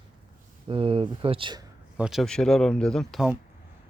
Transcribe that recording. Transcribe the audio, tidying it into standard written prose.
Birkaç parça bir şeyler alalım dedim. Tam.